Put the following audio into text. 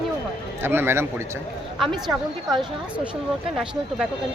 হয়। আপনার ম্যাডাম পরিচয়? আমি Srabanti Pal Saha, social worker, National Tobacco.